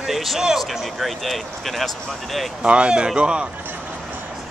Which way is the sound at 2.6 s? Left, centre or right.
Right.